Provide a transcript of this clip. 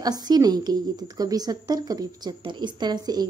80 नहीं की गई थी, तो कभी 70 कभी 75, इस तरह से एक।